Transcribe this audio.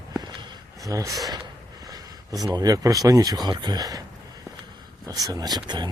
Зараз знову, як пройшла ніч у Харкові. Та все начебто.